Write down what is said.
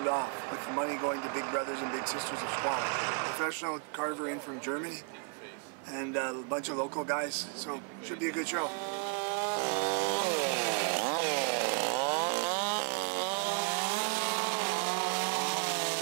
Off with the money going to Big Brothers and Big Sisters of Squamish. Professional carver in from Germany and a bunch of local guys, so should be a good show.